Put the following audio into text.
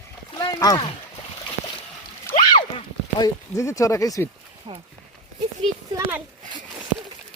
Ang. Oi, jiji chora ke speed. Speed, Sulaiman.